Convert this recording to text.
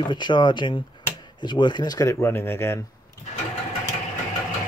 Overcharging is working. Let's get it running again.